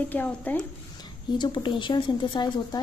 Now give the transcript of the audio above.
क्या होता है, ये जो पोटेंशियल सिंथेसाइज होता है।